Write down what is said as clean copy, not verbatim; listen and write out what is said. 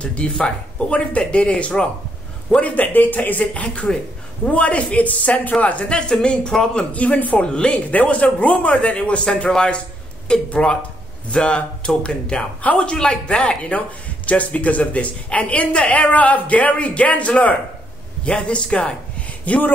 To DeFi. But what if that data is wrong? What if that data isn't accurate? What if it's centralized? And that's the main problem. Even for Link, there was a rumor that it was centralized. It brought the token down. How would you like that, you know, just because of this? And in the era of Gary Gensler, yeah, this guy, you would